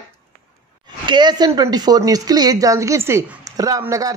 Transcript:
KSN 24 news के लिए जांजगीर से रामनगर।